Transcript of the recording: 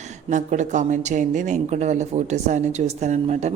నాకు కూడా కామెంట్ చేయండి. నేను కూడా వాళ్ళ ఫొటోస్ అన్నీ చూస్తానమాట.